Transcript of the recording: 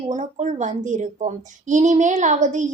உனக்குள் வந்திருக்கும். இனிமேலாவது.